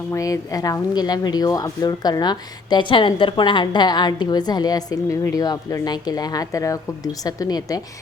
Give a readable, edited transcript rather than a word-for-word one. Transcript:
त्यामुळे राहून गेला व्हिडिओ अपलोड करणं. त्याच्यानंतर पण 8 दिवस झाले असेल मी व्हिडिओ अपलोड नाही केला आहे हा, तर खूप दिवसातून येतो आहे.